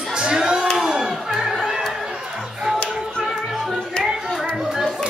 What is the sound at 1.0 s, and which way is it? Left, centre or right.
Music, centre.